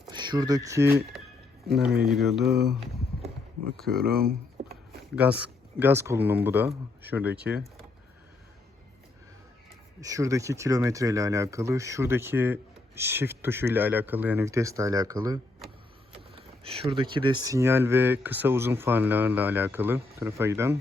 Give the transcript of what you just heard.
Şuradaki nereye gidiyordu? Bakıyorum. Gaz kolunun bu da. Şuradaki. Şuradaki kilometre ile alakalı. Şuradaki shift tuşu ile alakalı, yani vitesle alakalı. Şuradaki de sinyal ve kısa uzun farlarla alakalı tarafa giden.